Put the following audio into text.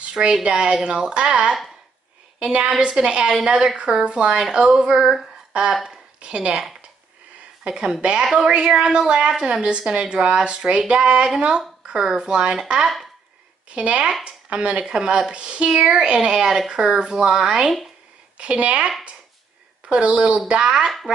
Straight diagonal up. And now I'm just going to add another curved line over, up, connect. I come back over here on the left and I'm just going to draw a straight diagonal, curved line up, connect. I'm going to come up here and add a curved line, connect, put a little dot.